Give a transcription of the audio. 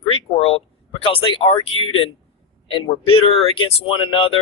Greek world because they argued and were bitter against one another.